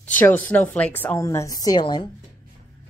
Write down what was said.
Shows snowflakes on the ceiling.